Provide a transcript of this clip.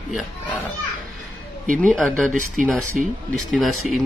Ya, nah, ini ada destinasi. Destinasi ini.